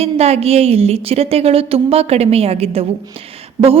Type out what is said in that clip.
ಇದರಿಂದಾಗಿಯೇ ಇಲ್ಲಿ ಚಿರತೆಗಳು ತುಂಬಾ ಕಡಿಮೆಯಾಗಿದ್ದವು. ಬಹು.